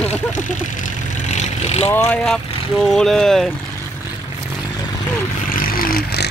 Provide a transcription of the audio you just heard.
เรียบร้อยครับอยู่เลย